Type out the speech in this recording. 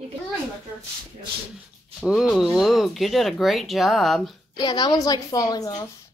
Ooh, Luke, you did a great job. Yeah, that one's like falling off.